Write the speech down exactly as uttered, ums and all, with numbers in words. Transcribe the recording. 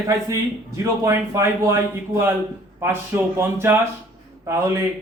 দেখাইছি zero point five Y equal পাঁচশো পঞ্চাশ। তাহলে।